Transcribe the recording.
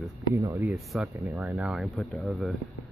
You know, it is sucking it right now. I ain't put the other